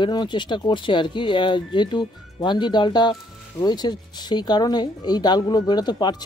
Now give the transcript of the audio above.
বেরোনোর চেষ্টা করছে আর কি। যেহেতু ভাঞ্জি ডালটা রয়েছে সেই কারণে এই ডালগুলো বেরোতে পারছে।